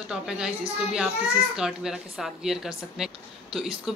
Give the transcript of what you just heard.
Top है guys, इसको भी आप किसी स्कर्ट वगैरह के साथ वियर कर सकते हैं। तो इसको।